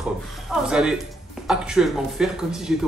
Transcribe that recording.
Vous allez actuellement faire comme si j'étais